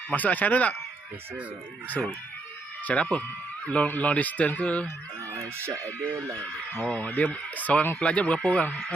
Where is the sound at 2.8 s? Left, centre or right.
Centre.